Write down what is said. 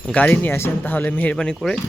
গাড়ি নিয়ে আসেন, তাহলে মেহেরবানি করে।